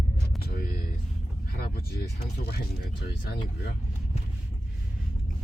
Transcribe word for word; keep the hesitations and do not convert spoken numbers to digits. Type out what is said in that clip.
저희 할아버지 산소가 있는 저희 산이고요.